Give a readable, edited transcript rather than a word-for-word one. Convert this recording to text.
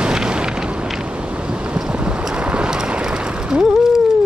Woohoo!